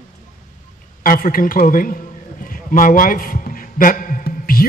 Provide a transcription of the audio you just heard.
African clothing. My wife, that